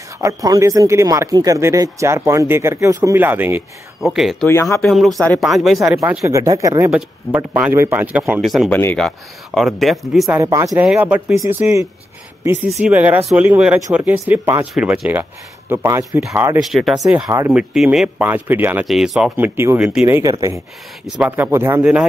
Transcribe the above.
और फाउंडेशन के लिए मार्किंग कर दे रहे हैं, 4 पॉइंट दे करके उसको मिला देंगे। ओके, तो यहाँ पे हम लोग 5.5 बाई 5.5 का गड्ढा कर रहे हैं, बट 5 बाई 5 का फाउंडेशन बनेगा और डेप्थ भी 5.5 रहेगा, बट पीसीसी वगैरह सोलिंग वगैरह छोड़ के सिर्फ 5 फीट बचेगा। तो 5 feet hard strata से हार्ड मिट्टी में 5 फीट जाना चाहिए, सॉफ्ट मिट्टी को गिनती नहीं करते हैं। इस बात का आपको ध्यान देना है।